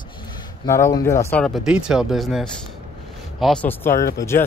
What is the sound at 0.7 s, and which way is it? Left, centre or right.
Speech, centre.